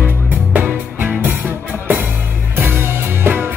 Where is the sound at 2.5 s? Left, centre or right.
Right.